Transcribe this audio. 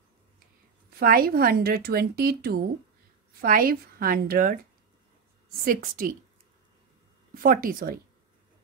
522, 560, 40, sorry.